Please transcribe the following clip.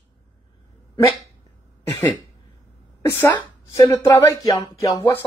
Mais ça, c'est le travail qui envoie ça.